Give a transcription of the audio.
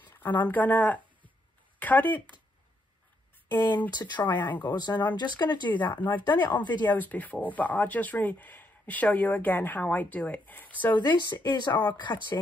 And I'm gonna cut it into triangles, and I'm just going to do that. And I've done it on videos before, but I'll just really show you again how I do it. So this is our cutting.